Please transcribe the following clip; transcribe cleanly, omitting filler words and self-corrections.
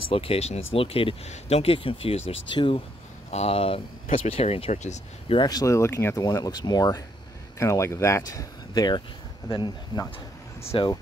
Location is located. Don't get confused. There's two Presbyterian churches. You're actually looking at the one that looks more kind of like that there than not. So.